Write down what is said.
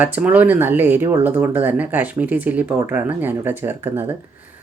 പച്ചമുളകിന് നല്ല എരിവുള്ളത് കൊണ്ട് തന്നെ കാശ്മീരി ചില്ലി പൗഡറാണ് ഞാനിവിടെ ചേർക്കുന്നത്.